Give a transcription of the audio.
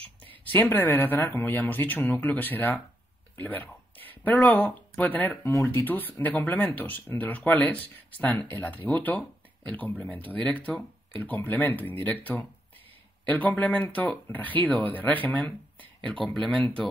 Siempre deberá tener, como ya hemos dicho, un núcleo que será el verbo. Pero luego puede tener multitud de complementos, de los cuales están el atributo, el complemento directo, el complemento indirecto, el complemento regido o de régimen, el complemento